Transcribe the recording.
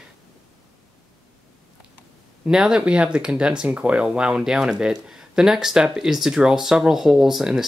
Now that we have the condensing coil wound down a bit, the next step is to drill several holes in the